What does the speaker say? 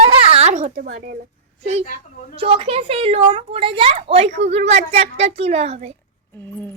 আর হতে পারে না, সেই চোখে সেই লোম পড়ে যায়, ওই কুকুর বাচ্চা একটা কিনা হবে।